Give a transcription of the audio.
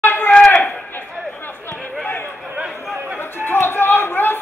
Ref! That's your card down, ref!